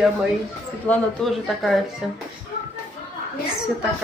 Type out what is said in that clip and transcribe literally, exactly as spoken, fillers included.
Мои. Светлана тоже такая вся. Все такая.